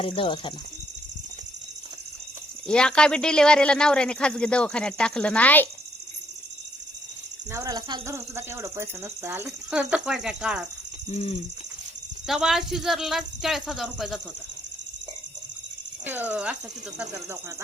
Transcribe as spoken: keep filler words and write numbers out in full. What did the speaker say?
दवाखाना एका बी डिलिव्हरीला नवऱ्याने खाजगी दवाखान्यात टाकलं नाही. नवऱ्याला साल धरून सुद्धा एवढं पैसे नसतं आलं तेव्हाच्या काळात. हम्म. तेव्हा शिजरला चाळीस हजार रुपये जात होता. असं तिथं सरकारी दवाखान्यात.